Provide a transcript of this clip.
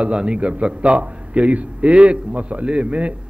नहीं कर सकता कि इस एक मसले में।